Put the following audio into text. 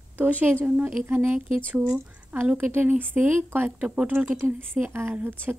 তো সেই জন্য এখানে কিছু আলু কেটে নিছি, কয়েকটা পটল কেটে নিছি, আর হচ্ছে